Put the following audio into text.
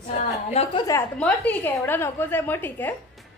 हा, नकोच आहे आता. मग ठीक आहे, एवढा नकोच आहे मग ठीक आहे.